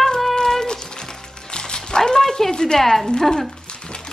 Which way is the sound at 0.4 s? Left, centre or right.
Centre.